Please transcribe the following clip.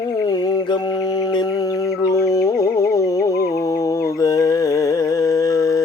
நின்றூத.